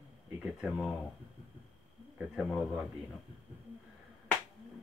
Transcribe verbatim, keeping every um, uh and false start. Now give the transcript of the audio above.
Y que estemos, que estemos los dos aquí, ¿no?